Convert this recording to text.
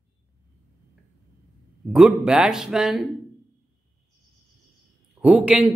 Good batsman who can